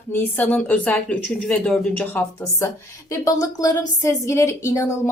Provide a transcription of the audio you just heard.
Nisan'ın özellikle 3. ve 4. haftası ve balıklarım sezgileri inanılmaz.